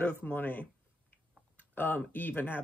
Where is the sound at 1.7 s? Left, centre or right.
Left.